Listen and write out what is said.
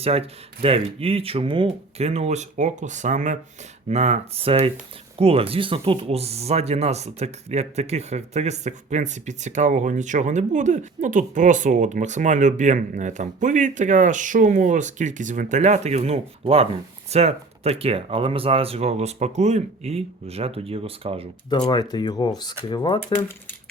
59. І чому кинулось око саме на цей кулер? Звісно, тут ззаді нас так, як таких характеристик, в принципі, цікавого нічого не буде. Ну, тут просто от максимальний об'єм там, повітря, шуму, кількість вентиляторів. Ну, ладно, це таке. Але ми зараз його розпакуємо і вже тоді розкажу. Давайте його вскривати.